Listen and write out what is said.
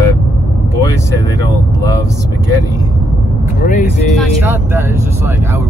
But boys say they don't love spaghetti. Crazy. It's not that. It's just like I would.